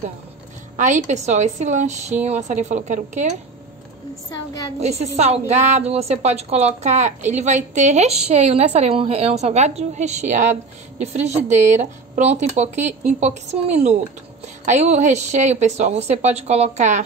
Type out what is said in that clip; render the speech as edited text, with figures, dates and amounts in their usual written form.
Aí, pessoal, esse lanchinho, a Sarinha falou que era o quê? Um salgado. Esse salgado você pode colocar, ele vai ter recheio, né, Sarinha? É um salgado recheado de frigideira, pronto em pouquíssimo minuto. Aí o recheio, pessoal, você pode colocar.